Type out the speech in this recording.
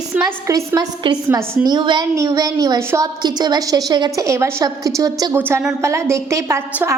Christmas Christmas Christmas, new year new year new year, সব কিছু এবার শেষ হয়ে গেছে। এবার সব কিছু হচ্ছে গুছানোর পালা। দেখতেই পাচ্ছ।